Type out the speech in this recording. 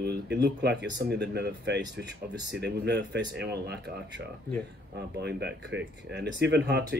It looked like it's something they'd never faced, which obviously they would never face anyone like Archer. Yeah. Bowling that quick. And it's even hard to